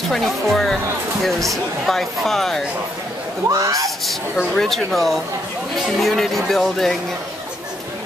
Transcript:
24 is by far the most original community building.